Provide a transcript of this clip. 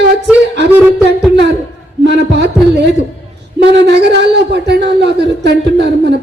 వచ్చి అభివృద్ధి అంటున్నారు, మన పాత్ర లేదు. మన నగరాల్లో పట్టణాల్లో అభివృద్ధి అంటున్నారు, మన